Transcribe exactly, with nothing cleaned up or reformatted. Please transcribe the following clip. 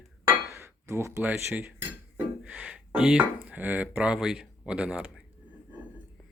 Двохплечий і е, правий одинарний.